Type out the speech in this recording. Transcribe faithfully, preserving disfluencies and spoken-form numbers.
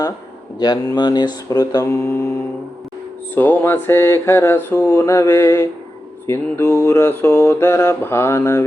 జన్మని స్మృతం. సోమశేఖరసూనవే సింధూరసోదర భానవే.